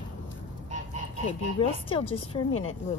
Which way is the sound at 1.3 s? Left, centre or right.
Centre.